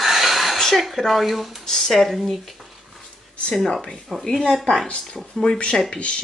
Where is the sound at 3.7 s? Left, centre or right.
Centre.